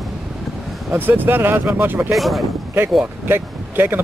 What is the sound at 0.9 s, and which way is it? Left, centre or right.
Speech, right.